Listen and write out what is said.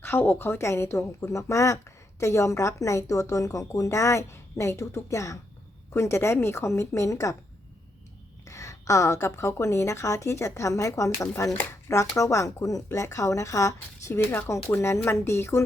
เข้าอกเข้าใจในตัวของคุณมากๆ จะยอมรับในตัวตนของคุณได้ในทุกๆอย่าง คุณจะได้มีcommitment กับเขาคนนี้นะคะ ที่จะทำให้ความสัมพันธ์รักระหว่างคุณและเขานะคะ ชีวิตรักของคุณนั้นมันดีขึ้น